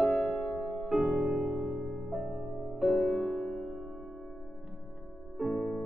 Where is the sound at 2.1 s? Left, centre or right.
Centre.